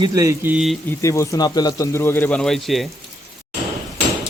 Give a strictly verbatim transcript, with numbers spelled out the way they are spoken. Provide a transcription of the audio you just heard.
सांगितलंय की इथे बसून आपल्याला तंदूर वगैरे बनवायची आहे.